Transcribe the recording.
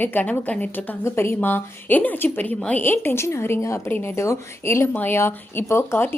கனவு கண்டுட்டு இருக்காங்க பெரியம்மா. என்னாச்சு பெரியம்மா, ஏன் டென்ஷன் ஆகுறீங்க அப்படின்னதும், இல்லை மாயா, இப்போ கார்த்தி.